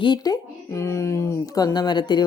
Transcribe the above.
വൈകിട്ട് കൊന്നമരത്തിൽ.